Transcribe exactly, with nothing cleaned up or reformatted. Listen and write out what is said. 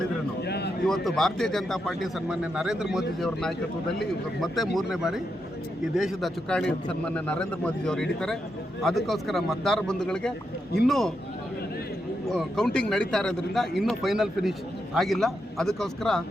ಇದ್ರೂ ಇವತ್ತು ಭಾರತೀಯ ಜನತಾ ಪಾರ್ಟಿ ಸನ್ಮಾನ್ಯ ನರೇಂದ್ರ ಮೋದಿಜಿಯವರ ನಾಯಕತ್ವದಲ್ಲಿ ಮತ್ತೆ ಮೂರನೇ ಬಾರಿ ಈ ದೇಶದ ಚುಕ್ಕಾಣಿ ಸನ್ಮಾನ್ಯ ನರೇಂದ್ರ ಮೋದಿಜಿಯವರು ಹಿಡಿತಾರೆ. ಅದಕ್ಕೋಸ್ಕರ ಮತದಾರ ಬಂಧುಗಳಿಗೆ ಇನ್ನೂ ಕೌಂಟಿಂಗ್ ನಡೀತಾ ಇರೋದ್ರಿಂದ ಇನ್ನೂ ಫೈನಲ್ ಫಿನಿಶ್ ಆಗಿಲ್ಲ. ಅದಕ್ಕೋಸ್ಕರ.